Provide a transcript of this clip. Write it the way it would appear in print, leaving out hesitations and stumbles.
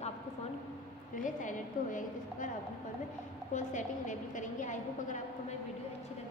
आपके फ़ोन जो है साइलेंट पे हो जाएगी। तो इस प्रकार आप अपने फ़ोन में call setting enable करेंगे। I hope अगर आपको हमारी वीडियो अच्छी लगी।